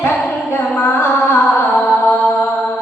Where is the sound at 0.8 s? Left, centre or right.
Left.